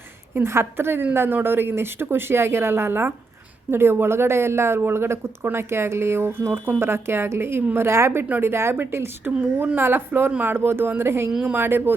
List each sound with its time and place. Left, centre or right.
0.3 s a woman's voice: right
8.2 s speech: right